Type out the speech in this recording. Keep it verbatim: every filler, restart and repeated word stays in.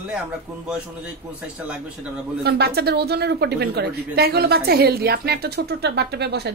আমরা কোন বয়স অনুযায়ী কোন সাইজটা লাগবে সেটা আমরা বলে কারণ বাচ্চাদের ওজনের উপর ডিপেন্ড করে। দেখা গেলো বাচ্চা হেলদি, আপনি একটা ছোট বাথটাবে বসায়।